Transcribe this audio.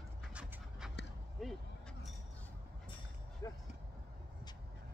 2.